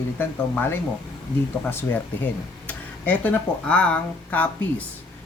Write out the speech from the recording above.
Pilitan to, malay mo, dito ka swertehin. Eto na po ang Capiz.